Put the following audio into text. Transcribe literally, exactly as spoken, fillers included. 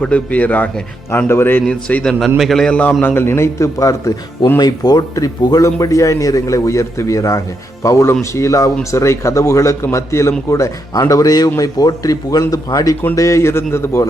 கொடுப்பீராக. ஆண்டவரே, நீர் செய்த நன்மைகளையெல்லாம் நாங்கள் நினைத்து பார்த்து உம்மை போற்றி புகழும்படியாய் நீர் எங்களை உயர்த்துவீராக. பவுலும் சீலாவும் சிறை கதவுகளுக்கு மத்தியிலும் கூட ஆண்டவரே உம்மை போற்றி புகழ்ந்து பாடிக்கொண்டே இருந்தது போல.